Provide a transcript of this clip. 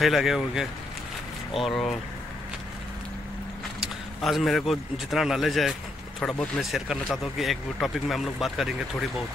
सही लगे होंगे। और आज मेरे को जितना नॉलेज है थोड़ा बहुत मैं शेयर करना चाहता हूँ कि एक टॉपिक में हम लोग बात करेंगे थोड़ी बहुत।